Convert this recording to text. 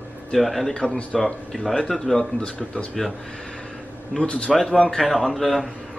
Der Alec hat uns da geleitet. Wir hatten das Glück, dass wir nur zu zweit waren, keine andere.